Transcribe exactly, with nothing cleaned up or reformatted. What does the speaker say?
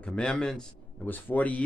Commandments. It was forty